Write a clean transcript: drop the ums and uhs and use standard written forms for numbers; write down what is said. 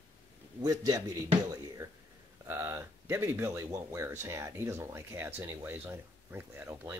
With Deputy Billy here. Deputy Billy won't wear his hat. He doesn't like hats anyways. Frankly, I don't blame